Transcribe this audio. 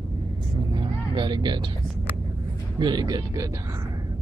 Very good. Very good, good.